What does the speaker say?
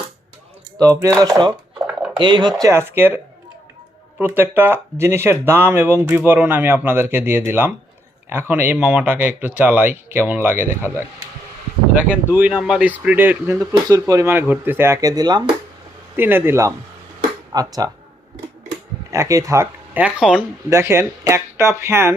তো প্রিয় দর্শক, এই হচ্ছে আজকের প্রত্যেকটা জিনিসের দাম এবং বিবরণ আমি আপনাদেরকে দিয়ে দিলাম। এখন এই মামাটাকে একটু চালাই, কেমন লাগে দেখা যাক। তো দেখেন 2 নাম্বার স্পিডে কিন্তু প্রচুর পরিমাণে ঘুরতেছে। একে দিলাম, তিনে দিলাম, আচ্ছা একেই থাক। এখন দেখেন একটা ফ্যান।